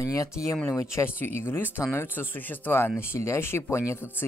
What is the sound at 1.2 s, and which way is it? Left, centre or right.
Speech, left.